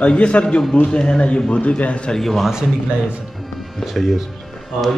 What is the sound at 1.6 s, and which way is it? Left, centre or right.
Speech, left.